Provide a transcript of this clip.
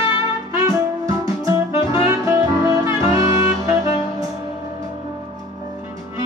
(no speech)